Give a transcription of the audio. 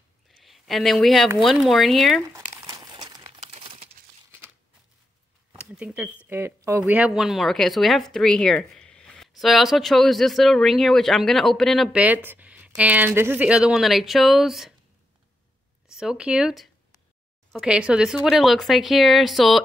And then we have one more in here. I think that's it. Oh, we have one more. Okay, so we have three here. So I also chose this little ring here, which I'm going to open in a bit. And this is the other one that I chose. So cute. Okay, so this is what it looks like here. So